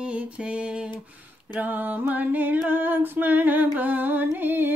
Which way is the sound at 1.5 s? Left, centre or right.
Right.